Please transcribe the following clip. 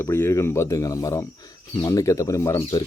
எப்படி இருக்குன்னு பார்த்துங்க. அந்த மரம் மண்ணுக்கு ஏற்ற மாதிரி மரம்.